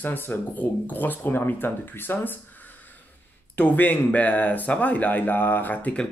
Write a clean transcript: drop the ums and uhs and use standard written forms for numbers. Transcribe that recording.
Grosse première mi-temps de Cuisance. Thauvin, ben, ça va, il a raté quelques